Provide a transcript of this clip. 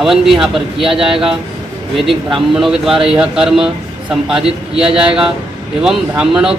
हवन भी यहाँ पर किया जाएगा। वैदिक ब्राह्मणों के द्वारा यह कर्म संपादित किया जाएगा एवं ब्राह्मणों।